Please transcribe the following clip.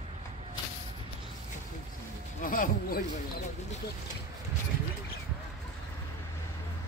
Ойбай.